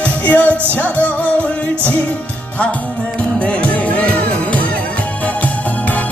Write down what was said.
여자도 울지 않는데.